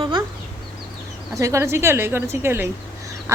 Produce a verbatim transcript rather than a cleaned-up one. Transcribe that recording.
বাবা। আচ্ছা, এই কটা চিকাইলো, এই কটা চিকাইলোই।